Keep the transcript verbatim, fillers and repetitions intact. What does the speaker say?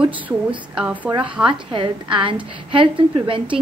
Good source uh, for a heart health and helps in preventing.